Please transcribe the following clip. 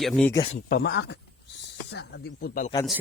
Amigas, pamaak. Sa di po alkansi.